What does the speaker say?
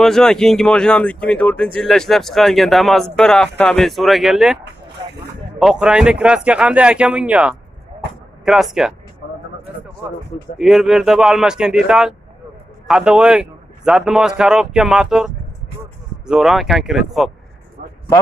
Keyingi mashinamiz 2004-yilda ishlab chiqarilgan Damas 1 avtomobil so'raganlar. Oq rangda, краска qanday aka bunga? Краска. U yer bu yerda bu almashgan detal. Ходовой, задний мост, коробка, motor zo'r, konkret. Xo'p.